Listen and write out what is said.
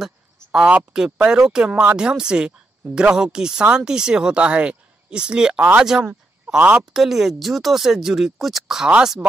आपके पैरों के माध्यम से ग्रहों की शांति से होता है। इसलिए आज हम आपके लिए जूतों से जुड़ी कुछ खास।